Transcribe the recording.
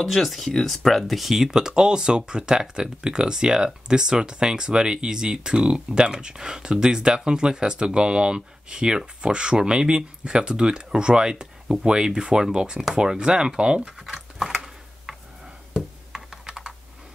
Just spread the heat, but also protect it, because yeah, this sort of thing's very easy to damage. So this definitely has to go on here for sure. Maybe you have to do it right away before unboxing. For example,